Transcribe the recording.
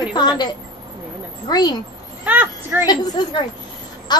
Find it. Green. Ah, it's green. This is green.